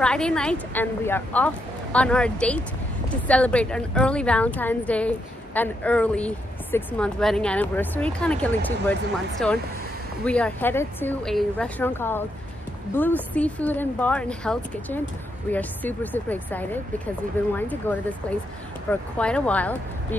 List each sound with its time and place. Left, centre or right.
0.0 s a woman's voice: centre
18.9 s a woman's voice: centre